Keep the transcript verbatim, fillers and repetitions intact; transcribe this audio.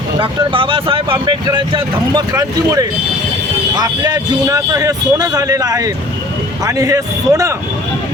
Doctor Babasaheb आंबेडकरांच्या धम्मक्रांतीमुळे आपल्या जीवनाचं हे सोनं झालेलं आहे आणि हे सोनं.